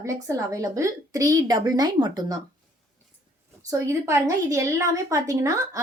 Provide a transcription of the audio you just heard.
XL available, 399 மட்டும்தான். So இது பாருங்க, இது எல்லாமே பார்த்தீங்கன்னா.